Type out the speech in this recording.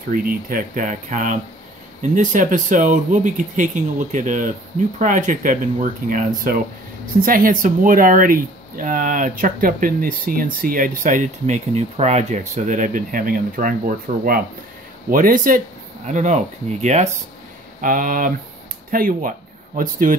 3dtech.com. In this episode, we'll be taking a look at a new project I've been working on. So, since I had some wood already chucked up in the CNC, I decided to make a new project so that I've been having on the drawing board for a while. What is it? I don't know. Can you guess? Tell you what, let's do it.